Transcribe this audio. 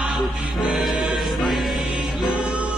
Look, it's the shrine.